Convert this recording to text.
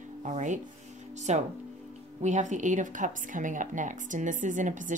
All right. So we have the Eight of Cups coming up next, and this is in a position.